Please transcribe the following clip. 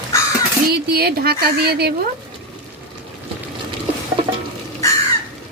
ঘি দিয়ে ঢাকা দিয়ে দেব।